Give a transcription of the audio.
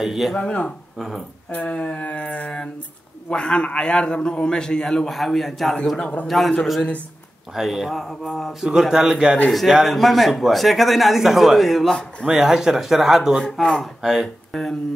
Haye. Fahmino? Waxaan cayaari rabno oo meesha yaallo waxaa weeyaan challenge. Gabdhahan quruxda soo Challenge cusub. dhaweynaysa. Haye. Sugortaa la gaaray challenge cusub waay. Sheekada in adiga soo Sax waay. dhaweeyay wallah. Maya, ha sharax, sharaxaadda wad. Ah. Haye.